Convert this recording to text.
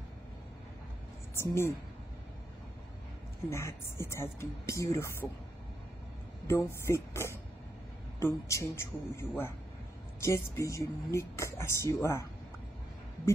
It's me. And it has been beautiful. Don't fake. Don't change who you are. Just be unique as you are. Be.